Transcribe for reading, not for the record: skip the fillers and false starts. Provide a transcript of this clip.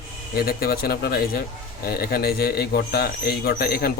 এই দেখতে পাচ্ছেন আপনারা, এই যে এখানে এই যে এই ঘরটা এখান।